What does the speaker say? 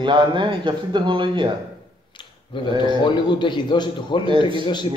Μιλάνε για αυτή την τεχνολογία. Βέβαια, το Hollywood έχει δώσει.